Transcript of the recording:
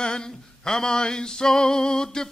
Am I so different?